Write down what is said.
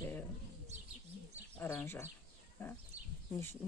aranja. Da?